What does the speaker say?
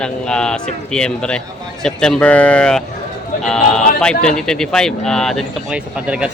Ng September 5, 2025. Dito po kayo sa Padre.